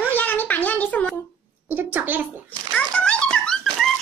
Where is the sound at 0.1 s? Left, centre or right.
Left.